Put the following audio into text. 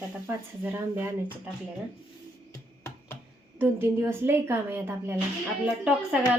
आता 5000 आंबे आणायचे आपल्याला. 2-3 दिवस लई काम आहे आता आपल्याला. आपला टॉक सगळा.